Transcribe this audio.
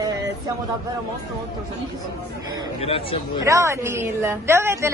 Siamo davvero molto molto felici. Grazie a voi. Ronnie, dove te